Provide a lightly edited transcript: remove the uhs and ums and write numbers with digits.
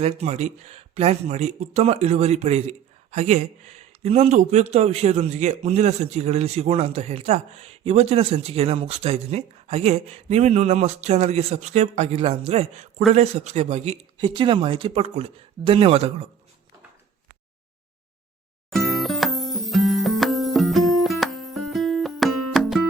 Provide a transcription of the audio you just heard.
Select ಮಾಡಿ, plant ಮಾಡಿ, ಉತ್ತಮ ಇಳುವರಿ ಪಡೆಯಿರಿ. ಹಾಗೆ ಇನ್ನೊಂದು ಉಪಯುಕ್ತ ವಿಷಯದೊಂದಿಗೆ ಮುಂದಿನ ಸಂಚಿಕೆಗಳಲ್ಲಿ ಸಿಗೋಣ ಅಂತ ಹೇಳ್ತಾ ಇವತ್ತಿನ ಸಂಚಿಕೆಯನ್ನು ಮುಗಿಸ್ತಾ ಇದ್ದೀನಿ. ಹಾಗೆ ನೀವಿನ್ನೂ ನಮ್ಮ ಚಾನಲ್ಗೆ ಸಬ್ಸ್ಕ್ರೈಬ್ ಆಗಿಲ್ಲ ಅಂದರೆ ಕೂಡಲೇ ಸಬ್ಸ್ಕ್ರೈಬ್ ಆಗಿ ಹೆಚ್ಚಿನ ಮಾಹಿತಿ ಪಡ್ಕೊಳ್ಳಿ. ಧನ್ಯವಾದಗಳು.